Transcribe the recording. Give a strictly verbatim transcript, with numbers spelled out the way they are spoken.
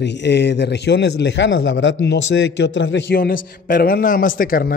eh, de regiones lejanas. La verdad no sé de qué otras regiones, pero vean nada más este carnal.